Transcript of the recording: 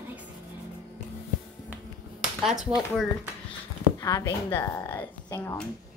That's what we're having the thing on.